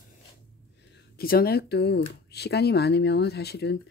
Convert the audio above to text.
기저나육도 시간이 많으면 사실은